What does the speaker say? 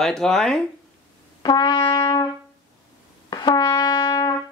3.